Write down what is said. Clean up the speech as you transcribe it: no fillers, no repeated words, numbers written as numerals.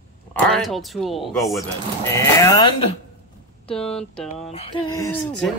All right. Dental tools. We'll go with it. And... Dun, dun, dun. It is. It's in